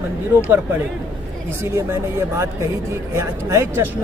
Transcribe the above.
मंदिरों पर पड़ेगी। इसीलिए मैंने ये बात कही थी कि ऐ चश्म।